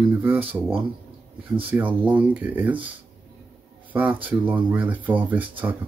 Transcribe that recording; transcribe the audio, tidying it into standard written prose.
Universal one, you can see how long it is. Far too long really for this type of